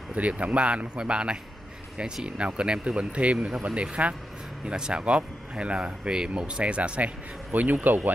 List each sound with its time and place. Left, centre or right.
0.1 s speech: right
7.5 s speech: right